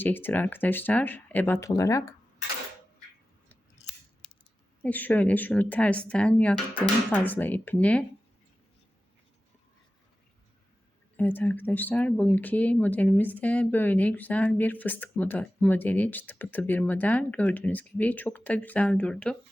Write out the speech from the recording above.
Arkadaşlar ebat olarak. Ve şöyle şunu tersten yaktım fazla ipini. Evet arkadaşlar, bugünkü modelimiz de böyle güzel bir fıstık modeli, çıtı pıtı bir model. Gördüğünüz gibi çok da güzel durdu.